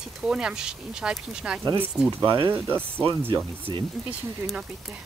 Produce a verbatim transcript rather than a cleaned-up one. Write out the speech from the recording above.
Zitrone am Sch- in Scheibchen schneiden willst. Das ist gut, weil das sollen sie auch nicht sehen. Ein bisschen dünner bitte.